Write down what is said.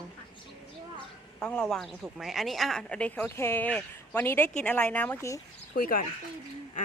ต้องระวังถูกไหม อันนี้อ่ะเด็กโอเค วันนี้ได้กินอะไรนะเมื่อกี้ คุยก่อน ไอติม